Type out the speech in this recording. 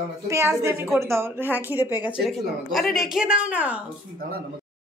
পেঁয়াজ দিয়ে করে দাও। হ্যাঁ, খিদে পেয়ে গেছে, রেখে দাও। আরে রেখে দাও না।